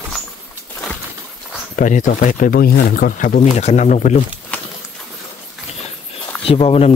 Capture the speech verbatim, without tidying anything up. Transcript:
ไปนี่ต่อไปไปเบิ่งเฮือนนั่นก่อนถ้าบ่มีแล้วก็นำลงไปลุ่ม ที่บ่นำ